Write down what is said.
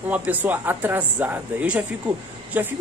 Uma pessoa atrasada. Eu já fico.